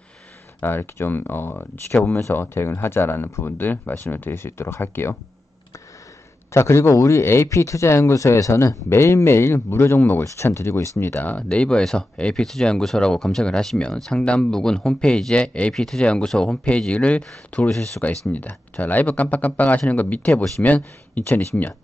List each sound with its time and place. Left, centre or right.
0.6 s speech: left
6.5 s speech: left
7.4 s speech: left
8.8 s speech: left
11.0 s speech: left
11.4 s speech: centre
17.6 s speech: centre
18.3 s speech: left